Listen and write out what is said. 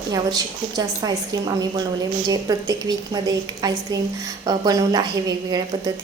यावर्षी खूप जास्त आईस्क्रीम आम्ही बनवले, म्हणजे प्रत्येक वीकमध्ये एक आईस्क्रीम बनवलं आहे वेगवेगळ्या पद्धती.